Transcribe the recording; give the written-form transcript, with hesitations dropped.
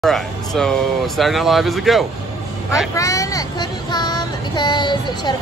All right, so Saturday Night Live is a go. My friend couldn't come because she had a